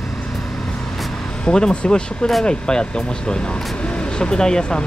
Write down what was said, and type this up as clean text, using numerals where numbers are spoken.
ここでもすごい食材がいっぱいあって面白いな。食材屋さん。